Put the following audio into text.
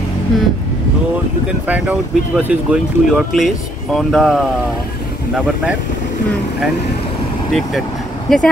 So you can find out which bus is going to your place on the Naver map and take that. जैसे।